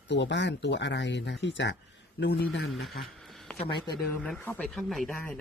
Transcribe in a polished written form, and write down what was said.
ตัวบ้านตัวอะไรนะที่จะนู่นนี่นั่นนะคะ สมัยแต่เดิมนั้นเข้าไปข้างในได้นะ